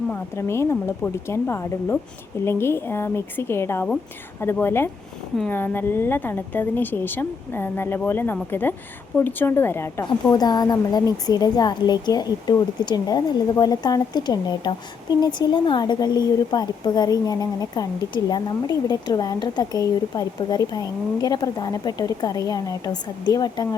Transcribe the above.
മാത്രമേ നമ്മൾ പൊടിക്കാൻ പാടുള്ളൂ, ഇല്ലെങ്കിൽ മിക്സി കേടാവും. അതുപോലെ നല്ല തണുത്തതിന് ശേഷം നല്ലപോലെ നമുക്കിത് പൊടിച്ചുകൊണ്ട് വരാം കേട്ടോ. അപ്പോൾ ഇതാ നമ്മൾ മിക്സിയുടെ ജാറിലേക്ക് ഇട്ട് കൊടുത്തിട്ടുണ്ട്. നല്ലതുപോലെ തണുത്തിട്ടുണ്ട് കേട്ടോ. പിന്നെ ചില നാടുകളിൽ ഈ ഒരു പരിപ്പ് കറി ഞാനങ്ങനെ കണ്ടിട്ടില്ല. നമ്മുടെ ഇവിടെ ട്രിവാൻഡ്രത്തൊക്കെ ഈ ഒരു പരിപ്പ് കറി ഭയങ്കര പ്രധാനപ്പെട്ട ഒരു കറിയാണ് കേട്ടോ. സദ്യവട്ടങ്ങൾ.